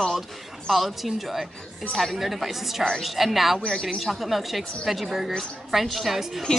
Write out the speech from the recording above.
All of Team Joy is having their devices charged, and now we are getting chocolate milkshakes, veggie burgers, French toast,